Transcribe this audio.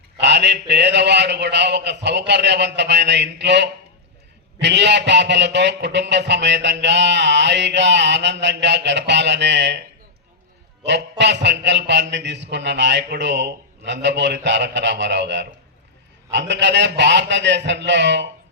కానీ పేదవాడు కూడా ఒక సౌకర్యవంతమైన ఇంట్లో పిల్ల పాపలతో కుటుంబ సమేతంగా హాయిగా ఆనందంగా గడపాలనే గొప్ప సంకల్పాన్ని తీసుకున్న నాయకుడు నందమూరి తారక రామారావు గారు. అందుకనే భారతదేశంలో